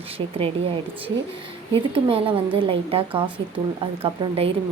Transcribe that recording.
ஷேக் ready ஆகிடுச்சு. இதுக்கு மேலே வந்து லைட்டாக காஃபி தூள், அதுக்கப்புறம் டைரி.